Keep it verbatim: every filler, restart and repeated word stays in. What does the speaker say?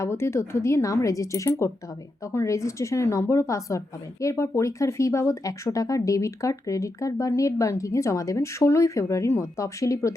যাবতীয় তথ্য দিয়ে নাম রেজিস্ট্রেশন করতে হবে। তখন রেজিস্ট্রেশনের নম্বর ও পাসওয়ার্ড পাবেন। এরপর পরীক্ষার ফি বাবদ একশো টাকা debit card, credit card বা নেট ব্যাঙ্কিংয়ে জমা দেবেন ষোলোই ফেব্রুয়ারির মধ্যে। তফসিলি।